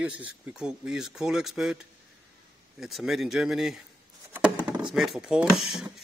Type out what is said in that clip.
We use Coolexpert. It's made in Germany. It's made for Porsche. If